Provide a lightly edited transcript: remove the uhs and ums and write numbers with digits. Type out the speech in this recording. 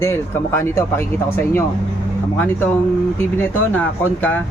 Kamukha nito, pakikita ko sa inyo. Kamukha nitong TV na ito na Konka.